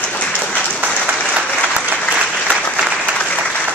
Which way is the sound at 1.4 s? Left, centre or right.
Left.